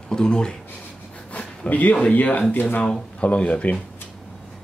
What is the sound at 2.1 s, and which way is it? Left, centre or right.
Speech, left.